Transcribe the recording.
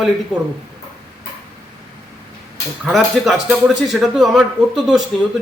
করবো কী করে? ও খারাপ যে কাজটা করেছে সেটা তো আমার, ওর তো দোষ নেই, ও তো।